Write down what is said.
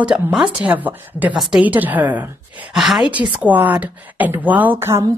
Must have devastated her. Hi T Squad, and welcome.